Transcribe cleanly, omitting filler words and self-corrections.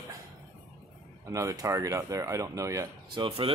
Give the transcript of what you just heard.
Another target out there. I don't know yet. So for this.